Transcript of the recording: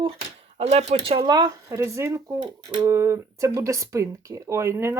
Але почала резинку, це буде спинки. Ой, не.